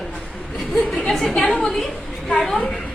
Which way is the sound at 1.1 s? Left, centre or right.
Centre.